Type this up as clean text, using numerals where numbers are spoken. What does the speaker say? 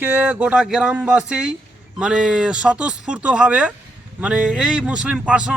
গোটা গ্রামবাসী মানে স্বতঃস্ফূর্তভাবে মানে এই মুসলিম পার্সোনাল।